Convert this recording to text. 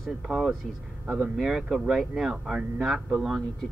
Policies of America right now are not belonging to